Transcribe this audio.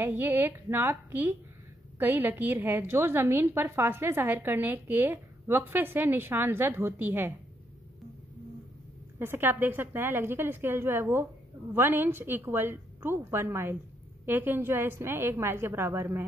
ये एक नाप की कई लकीर है जो ज़मीन पर फासले ज़ाहिर करने के वक्फे से निशानज़द होती है। जैसे कि आप देख सकते हैं लेक्सिकल स्केल जो है वो 1 inch equal to 1 mile, 1 inch जो है इसमें 1 माइल के बराबर में।